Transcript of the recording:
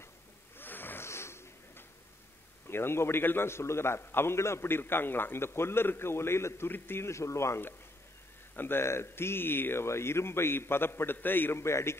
இளங்கோவடிகள் தான் சொல்லுகிறார். அவங்களும் அப்படி இருக்காங்களாம். இந்த கொல்ல இருக்க உலையில துருத்தின்னு சொல்லுவாங்க. அந்த தீ இரும்பை பதப்படுத்த, இரும்பை அடிக்க.